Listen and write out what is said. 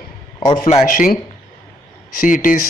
or flashing. See, it is